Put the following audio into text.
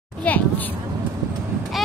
Gente,